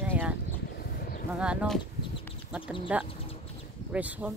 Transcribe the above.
Ayan. Mga ano, matanda. Rest home.